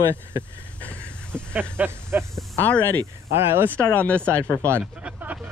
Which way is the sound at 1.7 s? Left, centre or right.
Centre.